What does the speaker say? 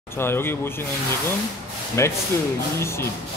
자, 여기 보시는 지금 맥스 20.